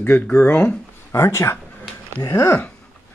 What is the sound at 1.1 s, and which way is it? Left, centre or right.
Speech, left.